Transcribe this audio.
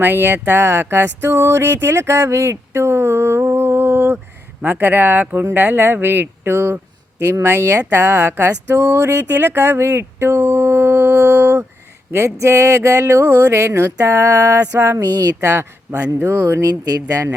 ತಿಮ್ಮಯ್ಯತ ಕಸ್ತೂರಿ ತಿಲಕವಿಟ್ಟು ಮಕರ ಕುಂಡಲವಿಟ್ಟು ತಿಮ್ಮಯ್ಯತ ಕಸ್ತೂರಿ ತಿಲಕವಿಟ್ಟು ಗೆಜ್ಜೆಗಲೂರೆನುತ ಸ್ವಾಮೀತ ಬಂದು ನಿಂತಿದ್ದನ.